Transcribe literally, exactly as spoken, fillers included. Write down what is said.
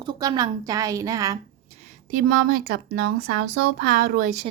ทุกๆกำลังใจนะคะ ที่มอบให้กับน้องสาวโซ่พารวย